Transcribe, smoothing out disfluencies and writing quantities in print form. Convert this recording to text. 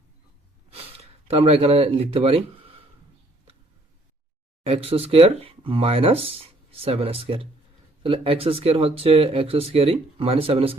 তো আমরা এখানে লিখতে পারি x square minus seven square। তাহলে এক্স স্কোয়ার হচ্ছে এক্স স্কোয়ারই, মাইনাস সেভেন।